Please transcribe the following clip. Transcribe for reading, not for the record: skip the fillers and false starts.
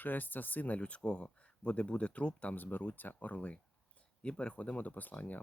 Шестя Сина Людського, бо де буде труп, там зберуться орли. І переходимо до послання.